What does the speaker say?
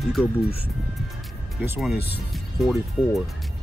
EcoBoost. This one is 44.